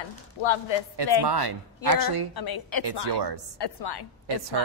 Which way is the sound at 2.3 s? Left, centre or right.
Left.